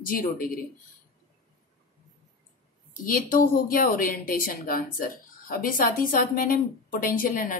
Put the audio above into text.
0 degree. ये तो हो गया ओरिएंटेशन का आंसर। अभी साथ ही साथ मैंने पोटेंशियल एनर्जी।